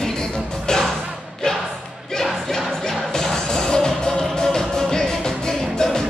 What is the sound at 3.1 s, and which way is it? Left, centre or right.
Music, centre.